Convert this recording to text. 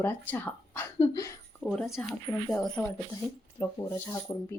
चहा, कोरा चहा करून प्यावासा वाटत आहे, तर कोरा चहा करून.